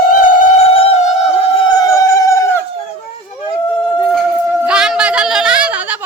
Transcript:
গান বাজালো না দাদা।